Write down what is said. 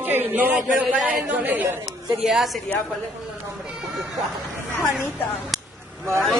Que viniera, yo pero ¿cuál es el nombre? Sería, ¿cuáles son los nombres? Juanita.